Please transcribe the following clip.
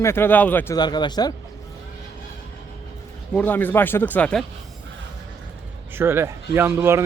Metre daha uzatacağız arkadaşlar. Buradan biz başladık zaten. Şöyle yan duvarını.